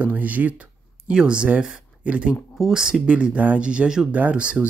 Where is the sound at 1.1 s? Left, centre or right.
Centre.